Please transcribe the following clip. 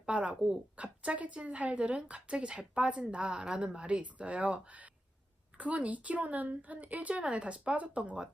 빠라고 갑자기 찐 살들은 갑자기 잘 빠진다 라는 말이 있어요. 그건 2kg는 한 일주일 만에 다시 빠졌던 것 같아요.